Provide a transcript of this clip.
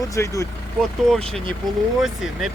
Тут же йдуть потовщені полуосі, не.